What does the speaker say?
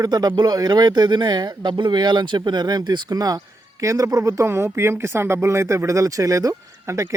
విడత డబ్బులు 20 తేదీనే డబ్బులు వేయాలని చెప్పి నిర్ణయం తీసుకున్న కేంద్ర ప్రభుత్వం PM Kisan డబ్బులను అయితే విడుదల చేయలేదు. అంటే.